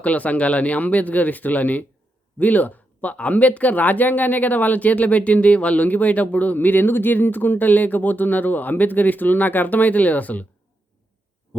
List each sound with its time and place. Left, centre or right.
0.0 s speech: left